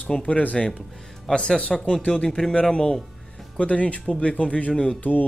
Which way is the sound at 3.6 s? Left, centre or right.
Left.